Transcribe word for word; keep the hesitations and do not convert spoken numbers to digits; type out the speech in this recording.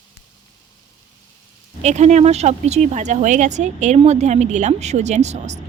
এখানে আমার সব কিছুই ভাজা হয়ে গেছে। এর মধ্যে আমি দিলাম সুজেন সস।